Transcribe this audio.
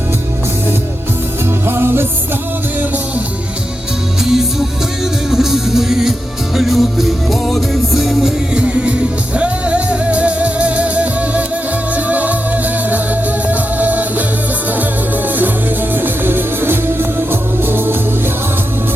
Але станемо ми і зупиним грудьми лютий подих зими.